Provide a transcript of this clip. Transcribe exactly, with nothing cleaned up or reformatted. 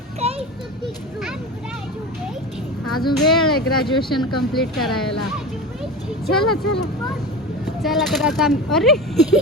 I'm graduating. अजून वेळ आहे ग्रॅज्युएशन कम्प्लीट करायला. चला चला चला. तर आता अरे.